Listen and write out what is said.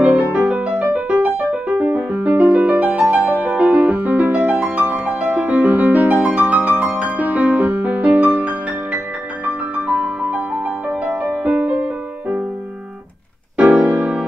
(no speech)